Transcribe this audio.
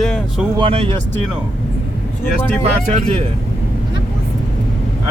શું બને યષ્ટિ નો? યષ્ટિ પાછળ છે.